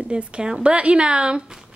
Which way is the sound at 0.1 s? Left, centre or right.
Right.